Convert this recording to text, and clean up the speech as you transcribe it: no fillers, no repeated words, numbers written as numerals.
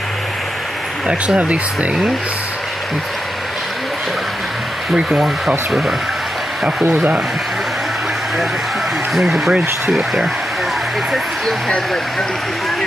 I actually have these things where you can walk across the river. How cool is that? And there's a bridge too up there. It says steelhead like every 50 years.